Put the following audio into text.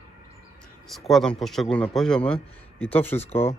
Składam poszczególne poziomy i to wszystko